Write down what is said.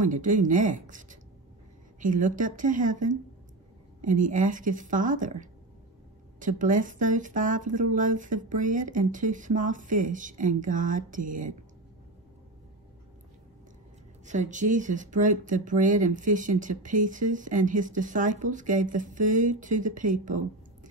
To do next? He looked up to heaven and he asked his Father to bless those 5 little loaves of bread and 2 small fish, and God did. So Jesus broke the bread and fish into pieces, and his disciples gave the food to the people.